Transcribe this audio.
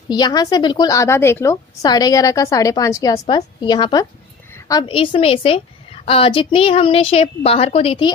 यहाँ से बिल्कुल आधा देख लो, 11.5 का 5.5 के आसपास यहाँ पर। अब इसमें से जितनी हमने शेप बाहर को दी थी।